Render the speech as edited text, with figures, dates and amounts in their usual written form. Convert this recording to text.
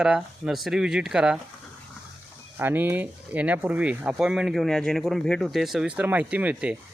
करा, nursery visit करा आणि येण्यापूर्वी अपॉइंटमेंट घेऊन या, जेणेकरून भेट होते, सविस्तर माहिती मिळते.